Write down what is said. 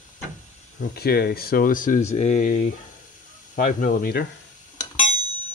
Okay, so this is a 5mm.